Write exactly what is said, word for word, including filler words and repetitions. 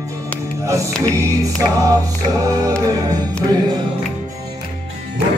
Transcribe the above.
A sweet, soft southern thrill.